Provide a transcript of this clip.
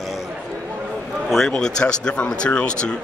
We're able to test different materials to